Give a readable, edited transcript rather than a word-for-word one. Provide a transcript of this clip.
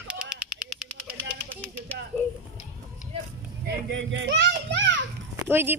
Ayusin mo, ganyan ang pag-video siya. Game, game, game. Uy, di.